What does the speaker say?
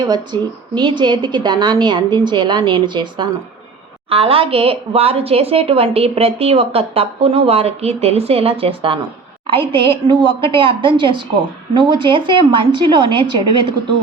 వచ్చి నీ చేతికి ధనాన్ని అందించేలా నేను చేస్తాను. అలాగే వారు చేసేటువంటి ప్రతి ఒక్క తప్పును వారికి తెలిసేలా చేస్తాను. అయితే నువ్వు ఒక్కటే అర్థం చేసుకో, నువ్వు చేసే మంచిలోనే చెడు వెతుకుతూ.